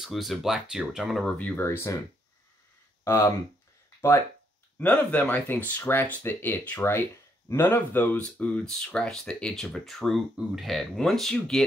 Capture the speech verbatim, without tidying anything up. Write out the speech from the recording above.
Exclusive Black Tier, which I'm going to review very soon. Um, but none of them, I think, scratch the itch, right? None of those ouds scratch the itch of a true oud head. Once you get